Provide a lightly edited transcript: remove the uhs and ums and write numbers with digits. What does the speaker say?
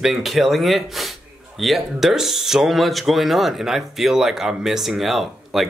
Been killing it. Yeah, there's so much going on and I feel like I'm missing out. Like,